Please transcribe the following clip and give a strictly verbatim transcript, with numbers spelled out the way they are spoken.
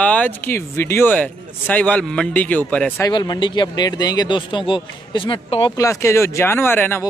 आज की वीडियो है साहिवाल मंडी के ऊपर है। साहिवाल मंडी की अपडेट देंगे दोस्तों को। इसमें टॉप क्लास के जो जानवर है ना, वो।